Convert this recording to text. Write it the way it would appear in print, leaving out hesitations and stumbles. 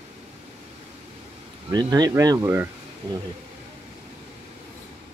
Midnight Rambler.